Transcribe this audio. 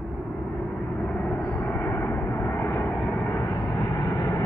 (no speech)